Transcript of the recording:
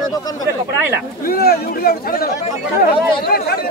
କପଡ଼ା ଆଇଲା।